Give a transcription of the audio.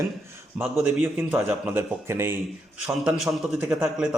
ভাগ্যদেবীও কিন্তু আজ আপনাদের পক্ষে নেই। সন্তান সন্ততি থেকে থাকলে।